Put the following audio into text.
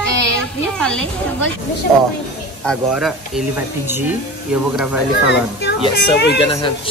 É, eu falei, eu gosto. Ó, agora ele vai pedir e eu vou gravar ele falando. Yes, so we're gonna have.